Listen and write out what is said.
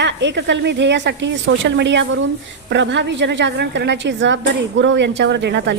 या एककलमी ध्येयासाठी सोशल मीडियावरून प्रभावी जनजागरण करण्याची जबाबदारी गुरव यांच्यावर देण्यात आली.